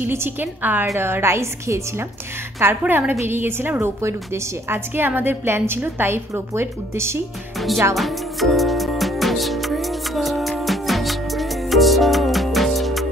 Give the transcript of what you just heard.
Chilli chicken আর rice খেয়েছিলাম। তারপরে আমরা বেরিয়ে গেছিলাম রোপওয়ের উদ্দেশ্যে। আজকে আমাদের প্ল্যান ছিল তাইফ রোপওয়ের উদ্দেশ্যেই যাওয়া।